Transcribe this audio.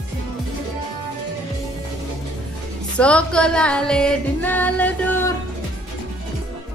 Soo ko laalee dinaa la dóor.